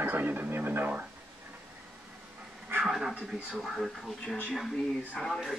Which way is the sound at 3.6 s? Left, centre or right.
Centre.